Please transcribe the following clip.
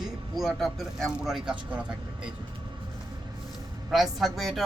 পুরাটা আপনার এমব্রয়ডারি কাজ করা থাকবে। এই যে প্রাইস থাকবে এটা।